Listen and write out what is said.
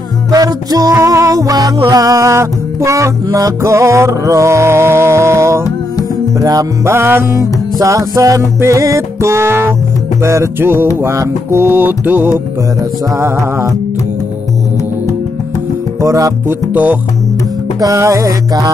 Berjuanglah negara, Brambang saksen pitu, berjuang kudu bersatu. Ora butuh kae.